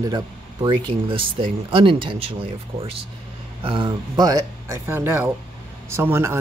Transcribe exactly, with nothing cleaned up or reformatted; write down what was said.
Ended up breaking this thing, unintentionally, of course. Uh, but I found out someone on